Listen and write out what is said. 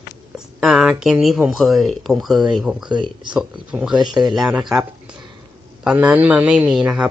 เกมนี้ผมเคย search แล้วนะครับ ตอนนั้นมันไม่มีนะครับ